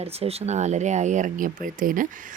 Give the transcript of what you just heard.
പക്ഷെ 4:30 ആയി ഇറങ്ങിയപ്പോഴത്തേന്.